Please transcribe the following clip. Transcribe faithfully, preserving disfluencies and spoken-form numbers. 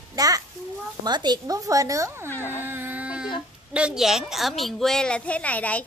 Đó, mở tiệc buffet nướng đơn giản ở miền quê là thế này đây.